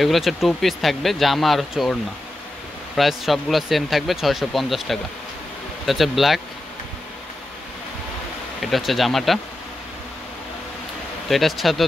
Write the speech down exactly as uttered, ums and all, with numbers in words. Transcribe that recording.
এগুলো হচ্ছে two piece থাকবে, জামা আর হচ্ছে ওড়না। প্রাইস সবগুলো সেম থাকবে ছয়শো পঞ্চাশ টাকা। এটা হচ্ছে ব্ল্যাক, এটা হচ্ছে জামাটা। তো এটার সাথে।